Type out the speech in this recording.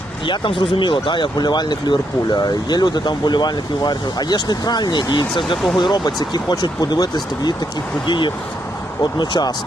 Я там зрозуміло, да, я вболівальник Ліверпуля, є люди там вболівальники Варфів, а є ж нейтральні, і це для того і робиться, які хочуть подивитись дві такі події одночасно.